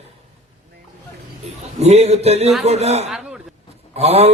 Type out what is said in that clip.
మీకు తెలియకుండా.